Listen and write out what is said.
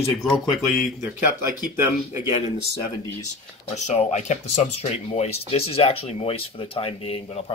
They grow quickly. They're kept, I keep them again in the 70s or so. I kept the substrate moist. This is actually moist for the time being, but I'll probably